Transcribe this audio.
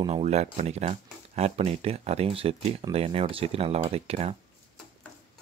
நான் உள்ளே ஆட் பண்ணிக்கிறேன். ஆட் பண்ணிவிட்டு அதையும் சேர்த்து அந்த எண்ணெயோடு சேர்த்து நல்லா வதக்கிறேன்.